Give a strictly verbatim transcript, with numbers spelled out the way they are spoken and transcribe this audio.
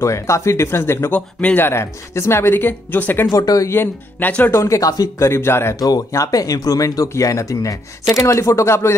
है, काफी डिफरेंस देखने को मिल जा रहा है। जिसमें आप ये देखिए जो सेकंड फोटो ये नेचुरल टोन के काफी करीब जा रहा है, तो यहाँ पे इंप्रूवमेंट तो किया है नथिंग ने। सेकंड वाली फोटो का आप लोग।